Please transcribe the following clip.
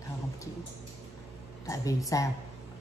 Thôi không chịu. Tại vì sao?